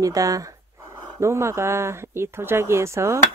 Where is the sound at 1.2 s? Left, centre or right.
Right.